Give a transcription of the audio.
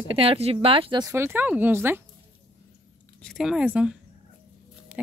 Porque tem hora que debaixo das folhas tem alguns, né? Acho que tem mais um.